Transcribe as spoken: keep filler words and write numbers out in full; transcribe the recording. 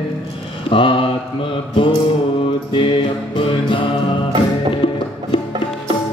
आत्मबोध अपना है।